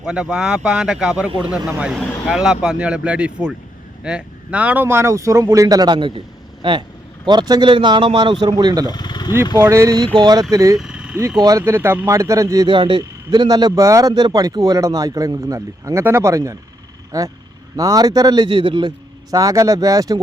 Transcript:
ഓന്റെ വാപ്പാന്റെ കബർ കൊടുന്നിടണ മാതിരി കള്ള പന്നികൾ ബ്ലഡി ഫുൾ. നാണോ മാനോ ഉസുറും പുളി ഉണ്ടല്ലോ അങ്ങക്ക്. കുറച്ചെങ്കിലും ഒരു നാണോ മാനോ ഉസുറും പുളി ഉണ്ടല്ലോ. ഈ പുഴയിൽ ഈ കോലത്തിൽ തെമ്മാടിത്തരം ചെയ്ത് കണ്ട് ഇതിലും നല്ല വേറെ എന്തെങ്കിലും പണിക്ക് പോലെടാ നായ്ക്കളെ നിങ്ങൾക്ക് നല്ല. അങ്ങനെ തന്നെ പറയും ഞാൻ. നാറിത്തരല്ലേ ചെയ്തിട്ടുള്ളത്, സകല വേസ്റ്റും.